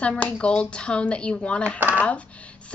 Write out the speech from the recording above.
Summery gold tone that you want to have.